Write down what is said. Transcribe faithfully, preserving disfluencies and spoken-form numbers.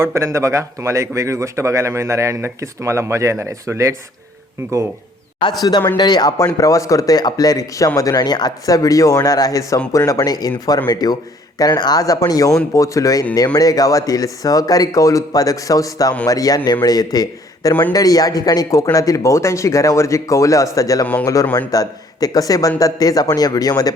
शेवटपर्यंत बघा, तुम्हाला एक वेगळी गोष्ट बघायला मिळणार आहे आणि नक्कीच तुम्हाला मजा येणार आहे. So let's go. आज सुद्धा मंडळी आपण प्रवास करतोय आपल्या रिक्षामधून आणि आजचा व्हिडिओ होणार आहे संपूर्णपणे इन्फॉर्मेटिव्ह, कारण आज आपण येऊन पोहोचलोय नेमळे गावातील सहकारी कौल उत्पादक संस्था मरिया नेमळे येथे. तर मंडळी, या ठिकाणी कोकणातील बहुतांशी घरावर जे कौलं असतात, ज्याला मंगलोर म्हणतात, ते कसे बनतात तेच आपण या व्हिडिओमध्ये.